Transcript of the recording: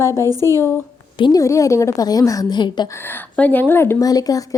Bye bye, see you. പിന്നെ ഒരു കാര്യം കൂടെ പറയാൻ മറന്നു കേട്ടോ. അപ്പോൾ ഞങ്ങൾ അടിമാലിക്കാർക്ക്